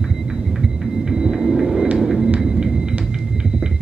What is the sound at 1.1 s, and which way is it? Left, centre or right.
Hum, centre.